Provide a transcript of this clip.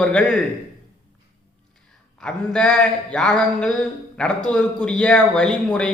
அவர்கள் அந்த யாகங்கள் நடத்துவதற்குரிய வழிமுறை.